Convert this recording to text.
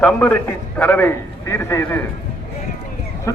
தம்புரெட்டி தரவை சீர் செய்து.